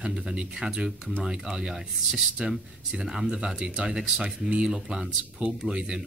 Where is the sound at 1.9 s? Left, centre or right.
Centre; by 4.7 s right.